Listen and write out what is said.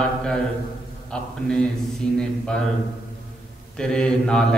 कर अपने सीने पर तेरे नालैन।